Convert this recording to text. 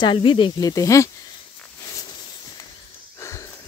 चाल भी देख लेते हैं।